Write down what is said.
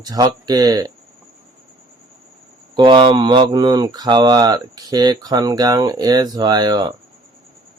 ঝক্কে কম মগনুন খাওয়ার খে খনগাং এ ঝোয়ায়।